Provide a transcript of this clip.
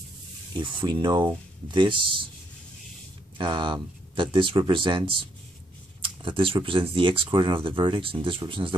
If we know this, that this represents the x coordinate of the vertex and this represents the